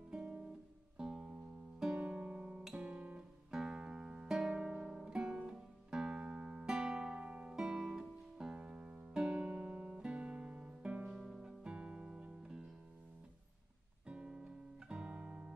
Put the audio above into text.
(no speech)